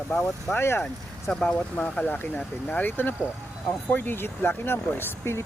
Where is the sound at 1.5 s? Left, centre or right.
Left.